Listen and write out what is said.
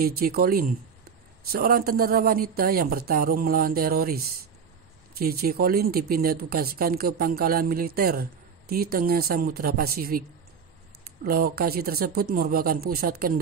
J.J. Collins, seorang tentara wanita yang bertarung melawan teroris. J.J. Collins dipindah tugaskan ke pangkalan militer di tengah Samudra Pasifik. Lokasi tersebut merupakan pusat kendali.